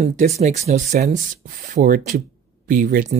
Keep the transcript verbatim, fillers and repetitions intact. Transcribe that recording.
This makes no sense for it to be written.